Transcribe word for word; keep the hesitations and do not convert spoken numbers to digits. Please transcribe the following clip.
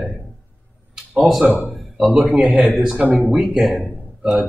Also, uh, looking ahead this coming weekend, uh,